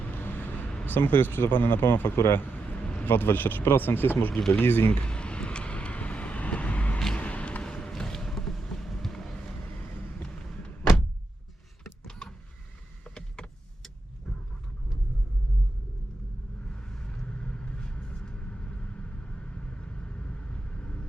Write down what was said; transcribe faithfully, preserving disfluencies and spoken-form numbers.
Samochód jest sprzedawany na pełną fakturę V A T dwadzieścia trzy procent, jest możliwy leasing.